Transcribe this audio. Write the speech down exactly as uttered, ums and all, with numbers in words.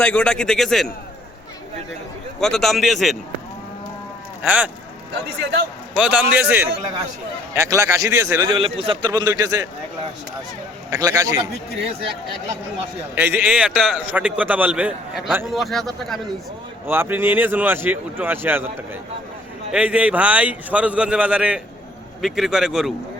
ভাই, গরুটা কি দেখেছেন? কত দাম দিয়েছেন? হ্যাঁ, কত দাম দিয়েছেন? এক লাখ আশি দিয়েছেন। ওই যে বলে পঁচাত্তর বন্ধ উঠেছে, এক লাখ আশি। বিক্রি হয়েছে এক লাখ উনআশি হাজার। এই যে এই একটা সঠিক কথা বলবে। এক লাখ উনআশি হাজার টাকা আমি নিয়েছি। ও, আপনি নিয়ে নিয়েছেন উনআশি উনআশি হাজার টাকায়। এই যে এই ভাই সরোজগঞ্জ বাজারে বিক্রি করে গরু।